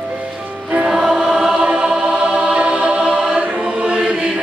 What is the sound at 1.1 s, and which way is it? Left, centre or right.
Choir, centre.